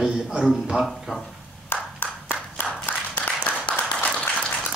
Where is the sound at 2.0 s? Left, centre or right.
Left.